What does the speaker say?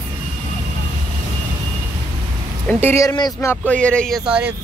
Interior में इसमें आपको ये रही, ये सारे।